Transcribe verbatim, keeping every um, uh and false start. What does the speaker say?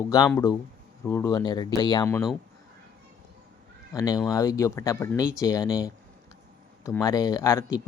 ગામડું રૂડું અને રઢિયામણું. અને હું આવી ગયો ફટાફટ નીચે અને તો મારે આરતી.